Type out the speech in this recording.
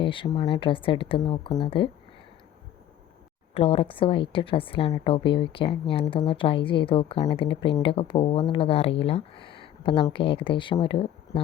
ശേഷമാണ് ഡ്രസ്സ് എടുത്ത് നോക്കുന്നത്. ക്ലോറക്സ് വൈറ്റ് ഡ്രസ്സിലാണ് കേട്ടോ ഉപയോഗിക്കുക. ഞാനിതൊന്ന് ട്രൈ ചെയ്ത് നോക്കുകയാണ്. ഇതിന്റെ പ്രിന്റൊക്കെ പോകുമെന്നുള്ളത് അറിയില്ല. അപ്പം നമുക്ക് ഏകദേശം ഒരു